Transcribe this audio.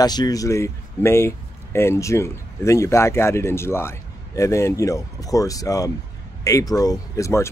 That's usually May and June. And then you're back at it in July. And then, of course, April is March.